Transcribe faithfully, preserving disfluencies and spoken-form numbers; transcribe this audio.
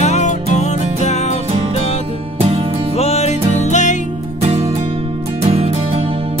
Out on a thousand others, flooded the lake.